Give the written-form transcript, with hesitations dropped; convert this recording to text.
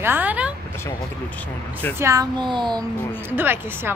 Gara. Aspetta, siamo contro luce, siamo in luce. Siamo... Dov'è che siamo?